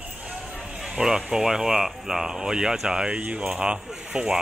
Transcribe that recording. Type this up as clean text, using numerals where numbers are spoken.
好啦，各位好啦，嗱，我而家就喺呢個福華。